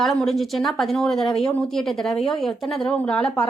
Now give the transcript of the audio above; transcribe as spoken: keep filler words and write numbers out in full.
முடிஞ்சிச்சுன்னா பதினோரு தடவையோ நூற்றி எட்டு தடவையோ எத்தனை தடவை உங்களால்.